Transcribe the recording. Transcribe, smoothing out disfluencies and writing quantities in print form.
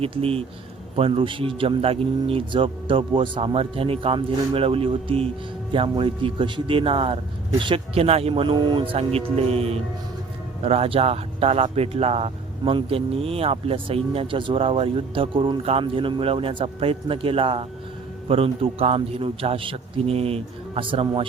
सांगितली. पण ऋषी जमदग्नींनी जप, तप व सामर्थ्याने कामधेनू मिळवली होती, त्यामुळे ती कशी देणार हे शक्य नाही म्हणून सांगितले. राजा हट्टाला पेटला. मग त्यांनी आपल्या सैन्याच्या जोरावर युद्ध करून कामधेनू मिळवण्याचा प्रयत्न केला, परंतु कामधेनू ज्या शक्तीने आश्रमवासी.